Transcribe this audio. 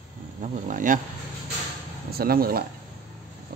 Lắp ngược lại nhá. Sẽ lắp ngược lại.